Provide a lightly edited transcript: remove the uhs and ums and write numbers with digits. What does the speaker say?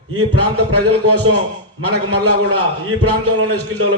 ఈ ప్రాంత ప్రజల కోసం మనకు మళ్ళా కూడా ఈ ప్రాంతంలోనే స్కిల్.